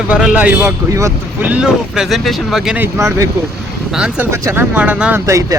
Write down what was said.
ಬರಲ್ಲ ಇವಾಗ. ಇವತ್ತು ಫುಲ್ಲು ಪ್ರೆಸೆಂಟೇಷನ್ ಬಗ್ಗೆನೇ ಇದು ಮಾಡಬೇಕು. ನಾನು ಸ್ವಲ್ಪ ಚೆನ್ನಾಗಿ ಮಾಡೋಣ ಅಂತ ಐತೆ.